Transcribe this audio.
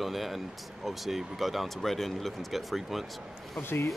On it, and obviously we go down to Reading looking to get 3 points. Obviously,